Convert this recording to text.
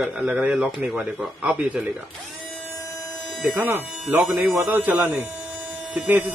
लग रहा है लॉक नहीं हुआ, देखो अब ये चलेगा। देखा ना, लॉक नहीं हुआ था तो चला नहीं। कितने ऐसे।